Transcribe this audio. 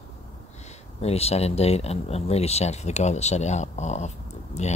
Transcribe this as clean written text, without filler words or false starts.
Really sad indeed, and really sad for the guy that set it up. Yeah.